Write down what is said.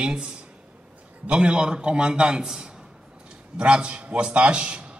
Domnilor comandanți, dragi ostași,